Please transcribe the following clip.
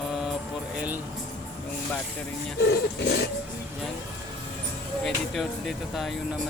4L yung battery niya. Yan. Okay, dito tayo naman.